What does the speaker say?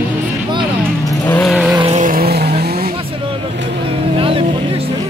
Je sais pas là. Moi, c'est là, les premiers, c'est eux.